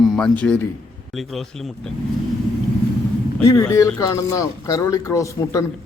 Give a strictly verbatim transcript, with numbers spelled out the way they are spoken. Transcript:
മഞ്ചേരി. ക്രോസിൽ മുട്ടൻ. ഈ വീഡിയോയിൽ കാണുന്ന കരോളി ക്രോസ് മുട്ടൻ.